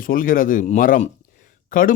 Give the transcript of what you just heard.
சொல்கிறது மரம். கடும்.